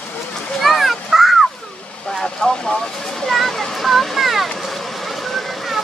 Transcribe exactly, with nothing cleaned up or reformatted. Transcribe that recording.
ខ្លាធំ ខ្លាធំមក ខ្លាធំមក។